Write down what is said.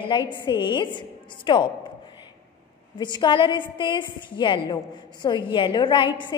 Light says stop. Which color is this? Yellow. So yellow light